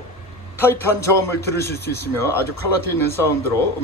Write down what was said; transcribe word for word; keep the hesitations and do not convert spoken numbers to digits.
타이트한 저음을 들으실 수 있으며 아주 퀄리티 있는 사운드로.